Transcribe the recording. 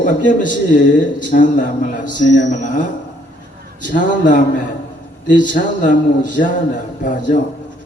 အပြစ်မရှိရင်ချမ်းသာမလားဆင်းရဲမလားချမ်းသာမယ်ဒီချမ်းသာမှုရတာဘာကြောင့်?